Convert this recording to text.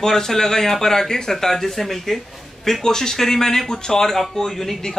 बहुत अच्छा लगा यहाँ पर आके सरताज जी से मिलके। फिर कोशिश करी मैंने कुछ और आपको यूनिक दिखा।